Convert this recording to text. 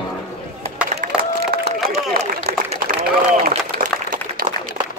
Brawo!